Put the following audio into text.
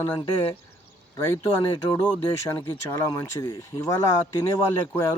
అంటే రైతు అనేటోడు దేశానికి చాలా మంచిది. ఇవాళ తినే వాళ్ళు ఎక్కువయ్యారు.